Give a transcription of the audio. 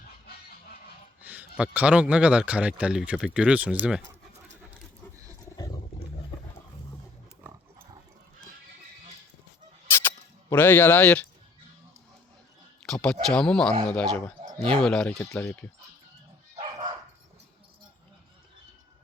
Bak Karong ne kadar karakterli bir köpek, görüyorsunuz değil mi? Buraya gel, hayır. Kapatacağımı mı anladı acaba? Niye böyle hareketler yapıyor?